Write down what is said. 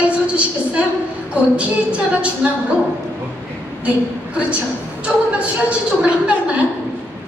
서주시겠어요? 그 T자가 중앙으로. 네, 그렇죠. 조금만 수현 씨 쪽으로 한 발만.